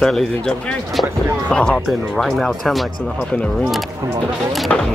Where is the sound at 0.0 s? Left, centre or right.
Centre.